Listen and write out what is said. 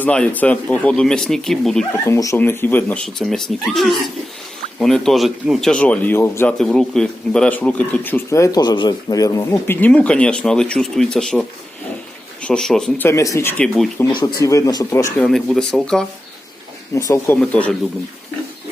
Знаю, це, походу, м'ясники будуть, тому що в них і видно, що це м'ясники чисті. Вони теж, ну, тяжолі, його взяти в руки, береш в руки, то чувствує. Я теж вже, мабуть, ну, підніму, звісно, але чувствується, що. Ну, це м'яснички будуть, тому що ці видно, що трошки на них буде салка. Ну, салко ми теж любимо.